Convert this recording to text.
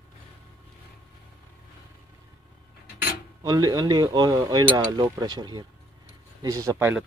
Only oil low pressure here. This is a pilot.